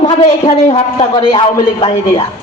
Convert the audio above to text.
ভাবে এখানে হত্যা করে আওয়ামী লীগ বাহিনীরা।